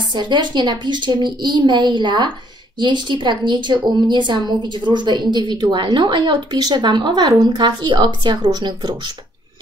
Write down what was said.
Serdecznie. Napiszcie mi e-maila, jeśli pragniecie u mnie zamówić wróżbę indywidualną, a ja odpiszę Wam o warunkach i opcjach różnych wróżb.